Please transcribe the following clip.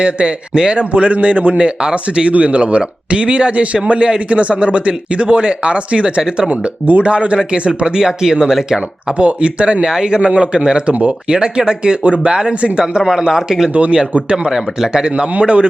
അദ്ദേഹത്തെ നേരം പുലരുന്നതിന് മുന്നേ അറസ്റ്റ് ചെയ്തു എന്നുള്ള വിവരം. TV Rajesh MLA ആയിരിക്കുന്ന സന്ദർഭത്തിൽ ഇതുപോലെ അറസ്റ്റ് ചെയ്ത ചരിത്രമുണ്ട്, ഗൂഢാലോചന കേസിൽ പ്രതിയാക്കി എന്ന നിലയ്ക്കാണ്. അപ്പോൾ ഇത്തരം ന്യായീകരണങ്ങളൊക്കെ നിരത്തുമ്പോൾ ഇടയ്ക്കിടയ്ക്ക് ഒരു ബാലൻസിങ് തന്ത്രമാണെന്ന് ആർക്കെങ്കിലും തോന്നിയാൽ കുറ്റം പറയാൻ പറ്റില്ല. കാര്യം നമ്മുടെ ഒരു